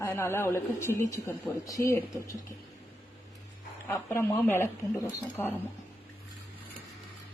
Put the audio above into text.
அதனால் அவளுக்கு chilli chicken பொரித்து எடுத்து வச்சுருக்கேன். அப்புறமா மிளகு பூண்டு ரசம் காரமாக.